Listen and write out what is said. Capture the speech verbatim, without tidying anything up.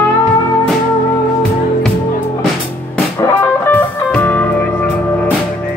(no speech)